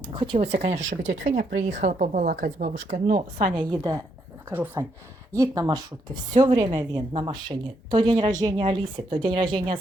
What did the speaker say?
Хотілося, звісно, щоб і тьотя Феня приїхала побалакати з бабушкою. Ну, Саня їде, кажу: "Сань, їдь на маршрутки". Все время він на машині. То день рождения Алісі, то день рождения.